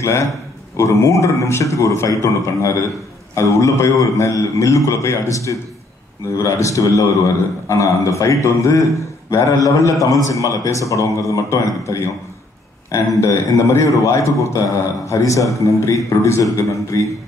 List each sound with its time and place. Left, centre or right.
0.0 s a man's voice: left